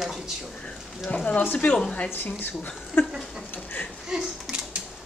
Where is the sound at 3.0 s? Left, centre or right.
Left.